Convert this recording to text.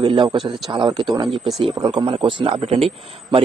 వెళ్ళే అవకాశాలు చాలా వరకు అయితే ఉన్నాయని చెప్పేసి ఇప్పటివరకు మనకు వస్తున్న అప్డేట్ అండి. మరి.